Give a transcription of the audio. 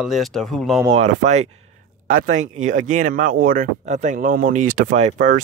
List of who Lomo ought to fight. I think, again, in my order, I think Lomo needs to fight first.